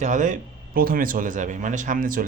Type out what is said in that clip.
তাহলে প্রথমে চলে যাবে, মানে সামনে চলে।